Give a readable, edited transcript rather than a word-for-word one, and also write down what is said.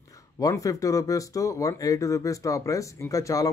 ₹150 to ₹180 top price. ఇంకా చాలా.